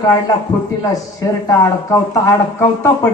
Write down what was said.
काढला, खोटीला शर्ट अडकावता अडकावता.